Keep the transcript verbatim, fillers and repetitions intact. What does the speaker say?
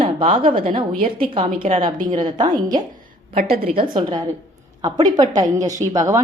பாகவதனை உயர்த்தி காமிக்கிறார் அப்படிங்கிறத தான் இங்க பட்டத்திரிகள் சொல்றாரு. அப்படிப்பட்ட இங்க ஸ்ரீ பகவான்.